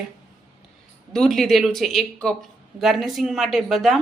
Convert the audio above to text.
દૂધ લીધેલું છે 1 કપ. ગાર્નિશિંગ માટે બદામ.